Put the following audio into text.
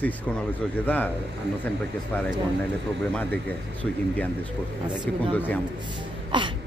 Gestiscono le società hanno sempre a che fare con le problematiche sugli impianti sportivi. A che punto siamo?